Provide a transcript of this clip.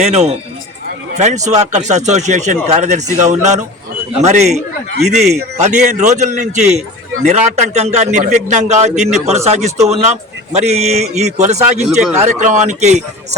నేను friends walkers association కార్యదర్శిగా ఉన్నాను. మరి ఇది 15 రోజుల నుంచి నిరాటంకంగా నిర్విఘ్నంగా దీన్ని కొనసాగిస్తూ ఉన్నాం. మరి ఈ కొనసాగించే కార్యక్రమానికి